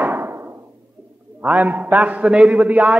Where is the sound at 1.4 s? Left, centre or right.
Right.